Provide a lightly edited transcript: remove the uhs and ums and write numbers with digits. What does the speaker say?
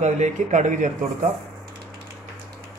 അതിലേക്ക് കടുക് ചേർത്ത് കൊടുക്കാം.